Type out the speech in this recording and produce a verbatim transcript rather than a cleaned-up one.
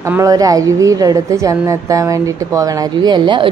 നമ്മളൊരു അരുവിയുടെ അടുത്ത് ചെന്നെത്താൻ വേണ്ടിയിട്ട് പോകണം. അരുവിയല്ല.